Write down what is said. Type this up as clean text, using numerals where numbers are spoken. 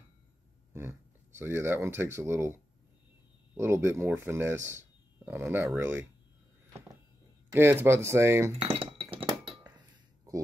So yeah, that one takes a little bit more finesse. I don't know, not really. Yeah, it's about the same. Cool.